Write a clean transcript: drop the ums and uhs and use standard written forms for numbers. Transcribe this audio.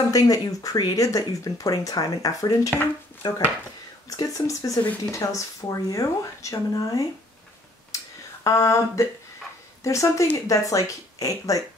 Something that you've created that you've been putting time and effort into. Okay, let's get some specific details for you, Gemini. There's something that's like